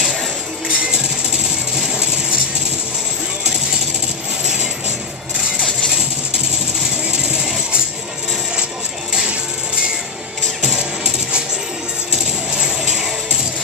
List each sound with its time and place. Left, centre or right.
0.7 s music: right
1.8 s a sound: centre
7.1 s music: centre
10.6 s music: centre
12.5 s music: centre